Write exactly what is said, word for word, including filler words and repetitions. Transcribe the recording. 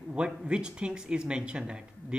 What which things is mentioned that.